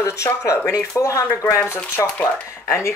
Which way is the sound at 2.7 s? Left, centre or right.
Left.